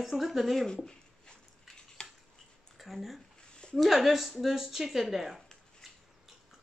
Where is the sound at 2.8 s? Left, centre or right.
Centre.